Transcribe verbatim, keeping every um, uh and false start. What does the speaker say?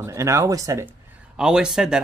And I always said it. I always said that.